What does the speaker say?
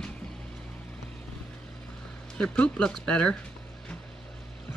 Their poop looks better.